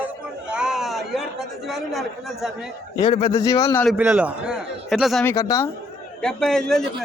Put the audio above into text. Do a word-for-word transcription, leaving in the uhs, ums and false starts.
ఏడు పెద్ద జీవాలు, నాలుగు పిల్లలు స్వామి. ఏడు పెద్ద జీవాలు, నాలుగు పిల్లలు. ఎట్లా స్వామి కట్ట? డెబ్బై ఐదు వేలు చెప్పిన.